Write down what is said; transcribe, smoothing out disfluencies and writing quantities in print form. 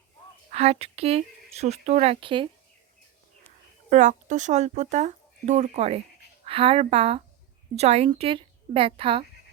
হার্টকে সুস্থ রাখে, রক্ত স্বল্পতা দূর করে, হাড় বা জয়েন্টের ব্যথা।